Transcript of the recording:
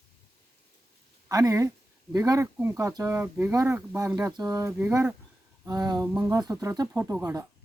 आणि बिगर कुंकाचं, बिगर बांगड्याचं, बिगर मंगळसूत्राचं फोटो काढा.